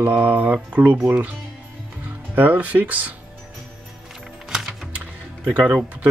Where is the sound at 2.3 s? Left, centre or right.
Right.